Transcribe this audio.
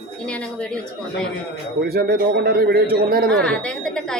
ഇനി ഞാനങ്ങ് വെടിവെച്ച് കൊന്നേനെ. പോലീസുകാരുടെ തോക്കുണ്ടായിരുന്നു, വെടിവെച്ച് കൊന്നേനെന്ന് പറഞ്ഞു. അദ്ദേഹത്തിന്റെ.